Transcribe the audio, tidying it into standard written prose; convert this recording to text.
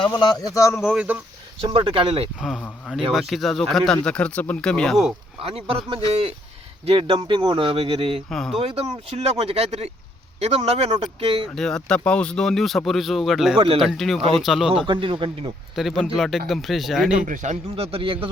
आम्हाला याचा अनुभव एकदम 100% आलेला आहे. हां हां आणि यावर्षी. बाकीचा जो खतांचा खर्च पण कमी आला. हो, आणि परत म्हणजे जे डम्पिंग होणं वगैरे तो एकदम शिल्लक, म्हणजे काहीतरी एकदम 99%. आणि आता पाऊस 2 दिवसापूर्वीच उघडलाय. उघडलेला आहे. कंटिन्यू पाऊस चालू होता. Continue continue. तरी पण प्लॉट एकदम फ्रेश आहे आणि फ्रेश. आणि तुमचा तरी एकदाच.